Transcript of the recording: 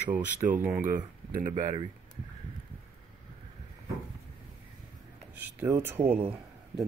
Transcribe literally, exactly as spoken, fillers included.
Control is still longer than the battery. Still taller than